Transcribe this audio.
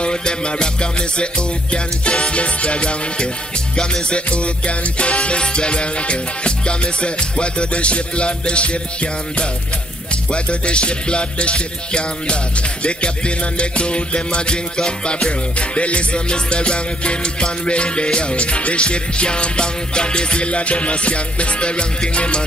Them a rock and me say who can test Mr. Rankin? Come me say who can test Mr. Rankin? Come me say what do the ship land, the ship can dock. Why do the ship land, the ship can dock? The captain and the crew, them a drink up a brew. They listen Mr. Rankin pan radio. The ship can bank and the sailor them a skank. Mr. Rankin him a